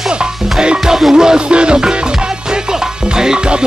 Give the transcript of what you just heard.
Ain't nothing worse than a. Ain't nothing.